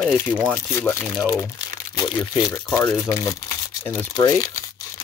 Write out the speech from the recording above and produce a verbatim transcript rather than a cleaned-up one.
If you want to, let me know what your favorite card is on the in this break.